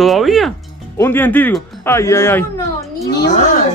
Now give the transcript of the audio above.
¿Todavía? Un dientico. Ay, ay, ay. Uno, ni uno.